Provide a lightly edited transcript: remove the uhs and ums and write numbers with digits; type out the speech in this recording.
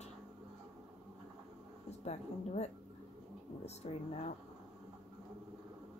Just back into it. Get it straightened out.